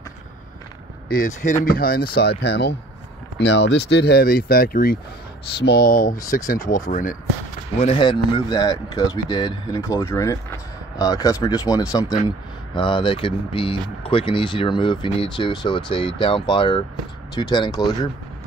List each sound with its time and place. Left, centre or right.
1.0 s speech: left
7.8 s speech: left